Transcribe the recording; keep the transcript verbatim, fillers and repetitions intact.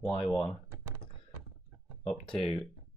Y one up to